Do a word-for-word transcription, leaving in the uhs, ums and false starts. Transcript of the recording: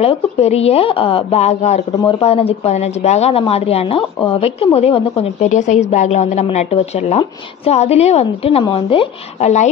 அளவுக்கு பெரிய பேக்காக இருக்கட்டும், ஒரு பதினஞ்சுக்கு பதினஞ்சு பேக்காக அந்த மாதிரியான வைக்கும் போதே வந்து கொஞ்சம் பெரிய சைஸ் பேக்கில் வந்து நம்ம நட்டு வச்சிடலாம். ஸோ அதுலேயே வந்துட்டு நம்ம வந்து லைவ்.